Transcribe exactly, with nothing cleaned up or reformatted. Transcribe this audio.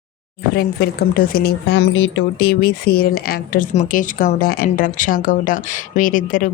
Friends, welcome to Cine Family two. T V serial actors Mukesh Gowda and Raksha Gowda వీరిద్దరు.